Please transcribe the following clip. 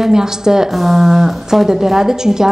Ham yaxshi foyda beradi, chunki.